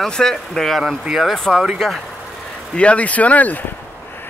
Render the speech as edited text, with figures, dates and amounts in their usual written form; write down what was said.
De garantía de fábrica y adicional.